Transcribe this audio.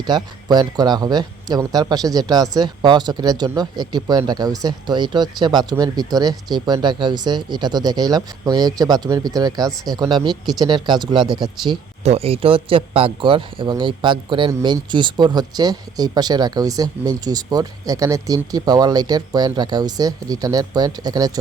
এটা পয়েন্ট করা হবে এবং তার পাশে যেটা আছে পাওয়ার সকেটের জন্য একটি পয়েন্ট রাখা হয়েছে। তো এটা হচ্ছে বাথরুমের ভিতরে যে পয়েন্ট রাখা হয়েছে, এটা তো দেখাইলাম। এবং এই হচ্ছে বাথরুমের ভিতরের কাজ। এখন আমি কিচেনের কাজগুলা দেখাচ্ছি। তো এইটা হচ্ছে পাকঘর এবং এই পাকঘরের main switch board হচ্ছে এই পাশে রাখা হয়েছে। Main switch board এখানে তিনটি পাওয়ার লাইটের পয়েন্ট রাখা হয়েছে, রিটার্নের পয়েন্ট এখানে।